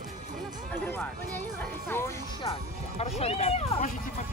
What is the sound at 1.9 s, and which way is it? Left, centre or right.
Speech, centre.